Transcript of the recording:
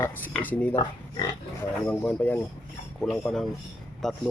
Isinilang. 5 buwan pa yan. Kulang pa ng 3.